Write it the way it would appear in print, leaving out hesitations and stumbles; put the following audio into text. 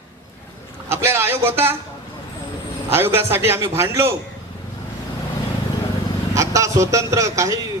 आपल्याला आयोग होता, आयोगासाठी आम्ही भांडलो. आता स्वतंत्र काही.